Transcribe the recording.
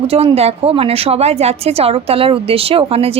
লোকজন দেখো, মানে সবাই যাচ্ছে চড়কতলার উদ্দেশ্যে। ওখানে যে